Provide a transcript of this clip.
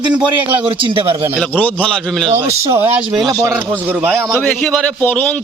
দিন পরে একলা গরু চিনতে পারবে না। এলা গ্রোথ ভালো আসবে মিনাজ ভাই। অবশ্যই আসবে, এলা বর্ডার কোচ গরু ভাই আমার। তবে একেবারে পরন।